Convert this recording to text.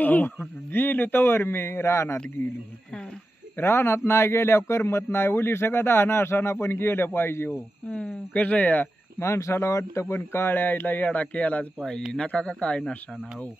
अहो, गेलो तवर मी रानात गेलो होतो. रानात नाही गेल्यावर करमत नाही. ओली सगळं दहा असाना पण गेलं पाहिजे हो. कसं या माणसाला वाटतं पण काळ्या आईला येडा केलाच पाहिजे, नका का काय नसाना हो.